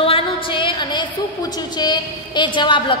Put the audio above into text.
જોવાનું છે અને શું પૂછ્યું છે એ જવાબ લખ.